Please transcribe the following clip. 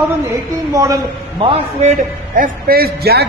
2018 model Mass Red F-Pace Jack.